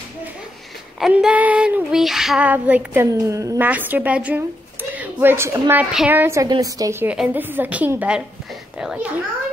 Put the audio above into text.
And then we have like the master bedroom, which my parents are gonna stay here. And this is a king bed. They're lucky.